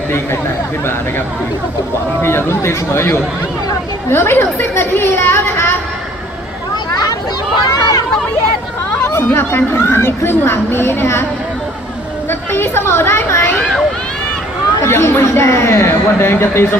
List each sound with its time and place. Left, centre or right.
2.2 s speech: left
7.7 s a sound: left
9.0 s chatter: left
9.4 s speech: left
12.3 s speech: left
14.8 s speech: left